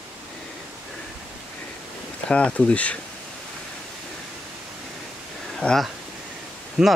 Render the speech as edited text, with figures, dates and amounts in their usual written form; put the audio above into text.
Hátul is. Na.